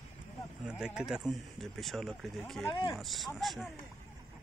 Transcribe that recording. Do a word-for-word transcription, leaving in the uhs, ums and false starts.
আপনারা দেখতে থাকুন যে বিশাল আকৃতির কি এক মাছ আসে।